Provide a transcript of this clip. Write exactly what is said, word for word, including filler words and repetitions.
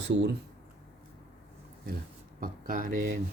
ศูนย์ นี่ล่ะปากกาแดง